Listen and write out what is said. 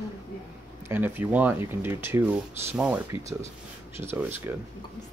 And if you want, you can do two smaller pizzas, which is always good.